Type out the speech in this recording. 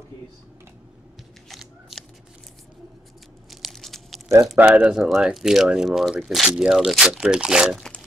Best Buy doesn't like Theo anymore because he yelled at the fridge man.